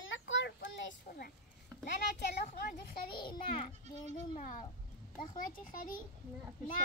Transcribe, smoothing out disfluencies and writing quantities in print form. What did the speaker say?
نه قربونش برم. نه، نه، چه لخمه خری؟ نه، گندم نارم. لخمه خری؟ نه. نه.